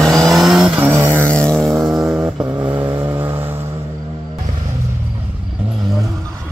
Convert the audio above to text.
(no speech)